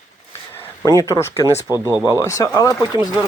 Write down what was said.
Мені трошки не сподобалося, але потім звернув.